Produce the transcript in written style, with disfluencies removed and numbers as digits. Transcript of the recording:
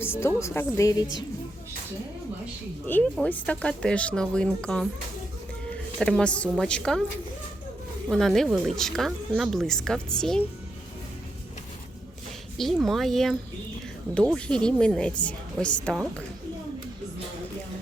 149. І ось така теж новинка. Термосумочка. Вона невеличка, на блискавці. І має довгий рімінець. Ось так.